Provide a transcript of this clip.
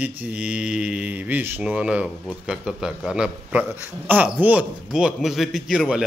И видишь, ну она вот как-то так. Она. А, вот, мы же репетировали.